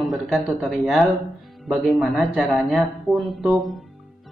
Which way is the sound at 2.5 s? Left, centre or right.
Centre.